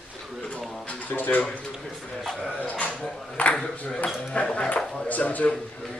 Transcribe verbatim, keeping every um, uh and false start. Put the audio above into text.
Six two. Seven two.